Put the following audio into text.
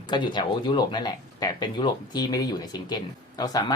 ก็อยู่แถวยุโรปนั่นแหละ แต่เป็นยุโรปที่ไม่ได้อยู่ในเชงเก้นเราสามารถ